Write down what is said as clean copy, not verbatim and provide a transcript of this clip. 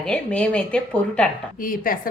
మేమైతే పొరుటు అంటాం. ఈ పెసర.